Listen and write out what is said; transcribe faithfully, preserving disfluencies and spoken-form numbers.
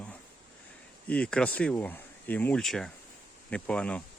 І красиво, і мульча непогано.